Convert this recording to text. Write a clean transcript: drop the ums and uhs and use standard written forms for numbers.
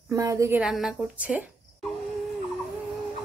মা ওদিকে রান্না করছে।